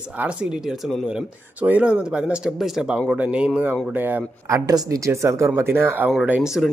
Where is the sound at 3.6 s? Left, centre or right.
Right.